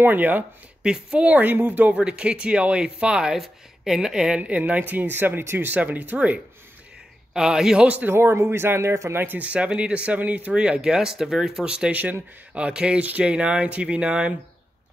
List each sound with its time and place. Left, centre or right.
0.0 s speech: right
0.8 s speech: right
1.4 s speech: right
2.0 s speech: right
3.3 s speech: centre
4.4 s speech: right
6.1 s speech: right
7.3 s speech: centre
8.1 s speech: right
9.1 s speech: right
9.5 s speech: right
11.9 s speech: right
12.5 s speech: right